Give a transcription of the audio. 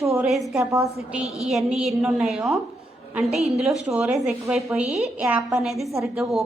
Storage capacity ఇవన్నీ ఎన్ని ఉన్నాయో, అంటే ఇందులో స్టోరేజ్ ఎక్కువైపోయి యాప్ అనేది సరిగ్గా.